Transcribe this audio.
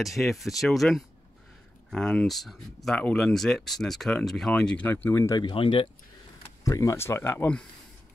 Here for the children, and that all unzips and there's curtains behind. You can open the window behind it, pretty much like that one.